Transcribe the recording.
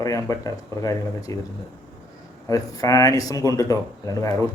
പറയാൻ പറ്റാത്ത കുറേ കാര്യങ്ങളൊക്കെ ചെയ്തിട്ടുണ്ട്. അത് ഫാനിസം കൊണ്ടിട്ടോ, അല്ലാണ്ട് വേറെ.